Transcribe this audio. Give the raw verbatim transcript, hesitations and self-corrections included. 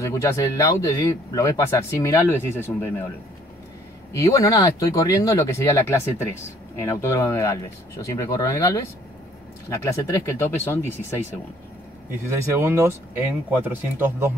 Escuchás el auto y decís, lo ves pasar sin mirarlo y decís es un B M W. Y bueno, nada, estoy corriendo lo que sería la clase tres en el Autódromo de Gálvez. Yo siempre corro en el Gálvez. La clase tres, que el tope son dieciséis segundos. dieciséis segundos en cuatrocientos dos.